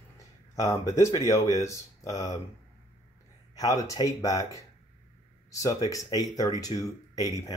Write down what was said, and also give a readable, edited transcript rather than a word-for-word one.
But this video is how to tape back Sufix 832 80 pound.